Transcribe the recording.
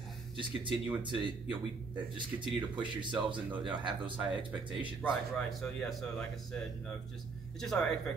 Just continuing to, you know, we just continue to push yourselves and, you know, have those high expectations. Right. So yeah, so like I said, you know, it's just our expectations.